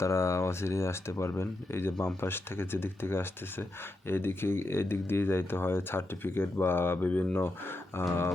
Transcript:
তারা অচিরেই আসতে পারবেন। এই যে বাম পাশ থেকে যেদিক থেকে আসতেছে এদিক দিয়ে যাইতে হয় সার্টিফিকেট বা বিভিন্ন।